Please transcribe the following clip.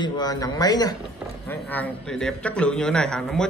Và nhận máy nha. Đấy, hàng thì đẹp chất lượng như thế này, hàng nó mới.